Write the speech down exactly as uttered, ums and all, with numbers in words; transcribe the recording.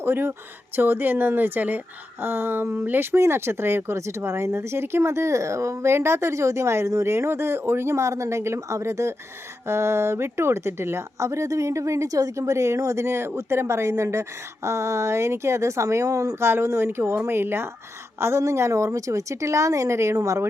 ഒരു ചോദ്യം എന്താണെന്ന് വെച്ചാൽ ലക്ഷ്മി നക്ഷത്രയെ കുറിച്ചിട്ട് പറയുന്നത് ശരിക്കും അത് വേണ്ടാത്തൊരു ചോദ്യമായിരുന്നു. രേണു അത് ഒഴിഞ്ഞു മാറുന്നുണ്ടെങ്കിലും അവരത് വിട്ടുകൊടുത്തിട്ടില്ല. അവരത് വീണ്ടും വീണ്ടും ചോദിക്കുമ്പോൾ രേണു അതിന് ഉത്തരം പറയുന്നുണ്ട്, എനിക്കത് സമയവും കാലമൊന്നും എനിക്ക് ഓർമ്മയില്ല, അതൊന്നും ഞാൻ ഓർമ്മിച്ച് വെച്ചിട്ടില്ല എന്ന് തന്നെ രേണു മറുപടി.